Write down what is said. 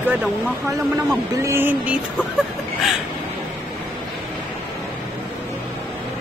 God, ang mahal naman ang bilihin dito.